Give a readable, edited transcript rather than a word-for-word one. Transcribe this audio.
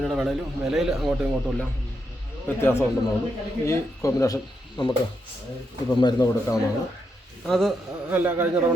വേണേലും വിലയിൽ അങ്ങോട്ടും ഇങ്ങോട്ടും എല്ലാം വ്യത്യാസമുണ്ടെന്നുള്ളൂ. ഈ കോമ്പിനേഷൻ നമുക്ക് ഇപ്പം മരുന്ന് കൊടുക്കാവുന്നതാണ്. അത് അല്ല, കഴിഞ്ഞ തവണ.